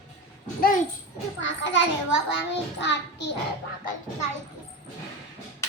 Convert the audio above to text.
একটু ফাঁকা দাঁড়িয়ে বাবা, আমি কাটতি আর ফাঁকা দাঁড়িয়ে।